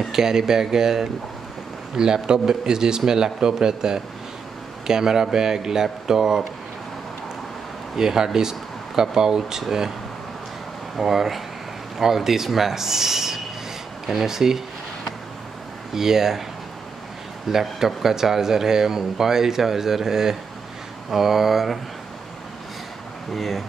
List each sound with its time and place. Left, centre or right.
0.1 s speech: centre
7.9 s speech: centre
11.0 s speech: centre
15.9 s speech: centre
17.5 s speech: centre
23.3 s speech: centre